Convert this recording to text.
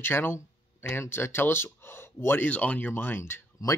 Channel and tell us what is on your mind.